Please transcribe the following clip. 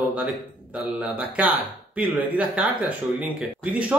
Dal Dakar, pillole di Dakar, ti lascio il link qui di sotto.